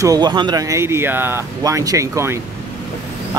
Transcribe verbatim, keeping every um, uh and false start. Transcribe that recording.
To a one hundred eighty uh, one chain coin.